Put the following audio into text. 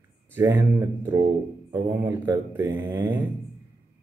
जय हिंद मित्रों, अब अमल करते हैं।